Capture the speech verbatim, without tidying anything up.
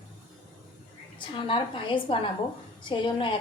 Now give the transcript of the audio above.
ছানার পায়েস বানাবো, সেই জন্য।